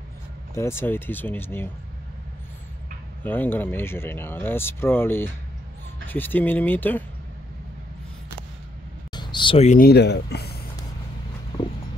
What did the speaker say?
That's how it is when it's new. I'm gonna measure it now. That's probably 50 millimeter. So you need a